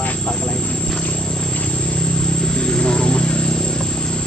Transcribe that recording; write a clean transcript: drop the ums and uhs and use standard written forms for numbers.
បាទកន្លែងពីក្នុងរោម។